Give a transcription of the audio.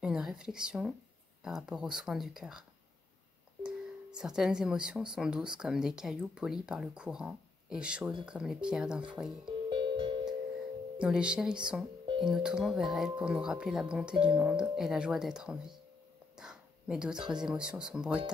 Une réflexion par rapport aux soins du cœur. Certaines émotions sont douces comme des cailloux polis par le courant et chaudes comme les pierres d'un foyer. Nous les chérissons et nous tournons vers elles pour nous rappeler la bonté du monde et la joie d'être en vie. Mais d'autres émotions sont brutales.